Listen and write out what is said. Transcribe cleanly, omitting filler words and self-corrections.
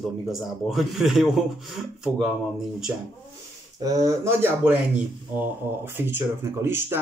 Tudom igazából, hogy mire jó, fogalmam nincsen. Nagyjából ennyi a feature-öknek a listája.